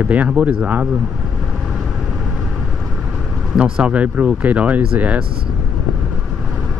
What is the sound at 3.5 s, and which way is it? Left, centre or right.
Speech, centre.